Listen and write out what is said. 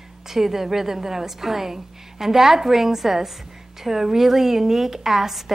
to the rhythm that I was playing. And that brings us to a really unique aspect.